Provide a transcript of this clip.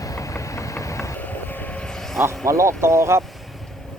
อ่ะมาลอกต่อครับ